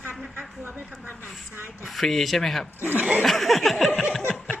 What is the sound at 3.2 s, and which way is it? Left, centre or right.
Speech, centre.